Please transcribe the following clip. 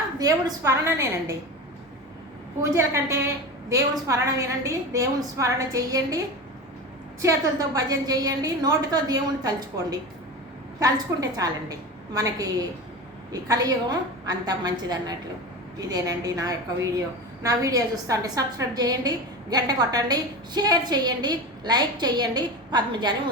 దేవుడి స్మరణనేనండి. పూజల కంటే దేవుని స్మరణ వినండి, దేవుని స్మరణ చెయ్యండి, చేతులతో భజన చెయ్యండి, నోటితో దేవుని తలుచుకోండి. తలుచుకుంటే చాలండి, మనకి ఈ కలియుగం అంత మంచిది అన్నట్లు. ఇదేనండి నా యొక్క వీడియో. నా వీడియో చూస్తా అంటే సబ్స్క్రైబ్ చేయండి, గంట కొట్టండి, షేర్ చేయండి, లైక్ చేయండి. పద్మజాని.